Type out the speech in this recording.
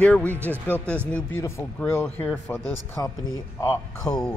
Here we just built this new beautiful grill here for this company, OTCO.